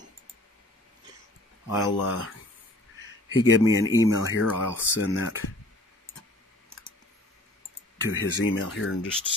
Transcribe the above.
He gave me an email here. I'll send that to his email here in just a